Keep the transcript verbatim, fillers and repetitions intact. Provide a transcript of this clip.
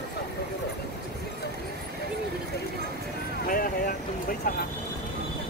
係啊係啊，仲唔俾拆啊？